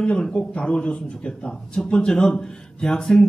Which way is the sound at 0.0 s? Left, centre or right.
Left.